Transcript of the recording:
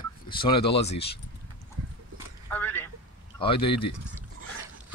Što ne dolaziš? A vidim. Ajde, idi.